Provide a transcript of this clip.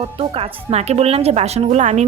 কত কাজ। মাকে বললাম যে বাসনগুলো আমি